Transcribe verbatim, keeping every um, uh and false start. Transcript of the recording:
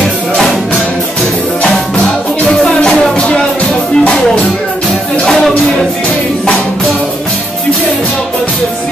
Anytime you have a gathering of people as lovely as these, you can't help but to see.